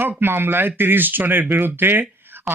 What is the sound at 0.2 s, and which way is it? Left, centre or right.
Speech, right.